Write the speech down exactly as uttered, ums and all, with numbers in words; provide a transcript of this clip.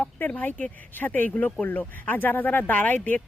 রক্তের ভাইকে সাথে এইগুলো করলো। আর যারা যারা দাঁড়ায় দেখ।